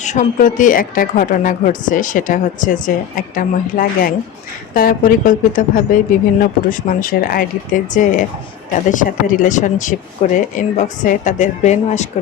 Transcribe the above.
সম্প্রতি একটা ঘটনা ঘটছে, সেটা হচ্ছে যে একটা মহিলা গ্যাং, তারা পরিকল্পিতভাবে বিভিন্ন পুরুষ মানুষের আইডিতে যেয়ে তাদের সাথে রিলেশনশিপ করে ইনবক্সে তাদের ব্রেন ওয়াশ করে।